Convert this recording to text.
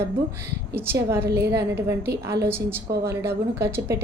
డబ్బు ఇచ్చేవారు లేరా అనేటువంటి ఆలోచించుకోవాలి. డబ్బును ఖర్చు పెట్టే.